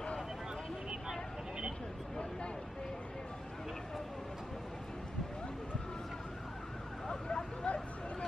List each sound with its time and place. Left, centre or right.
7.1 s vehicle: left